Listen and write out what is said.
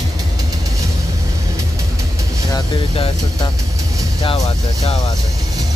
राधे विद्यालय सुट्टा। क्या बात है, क्या बात है।